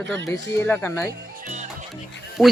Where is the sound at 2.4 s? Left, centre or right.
Centre.